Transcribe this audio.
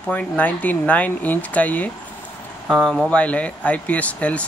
6.99 inch का ये mobile है, IPS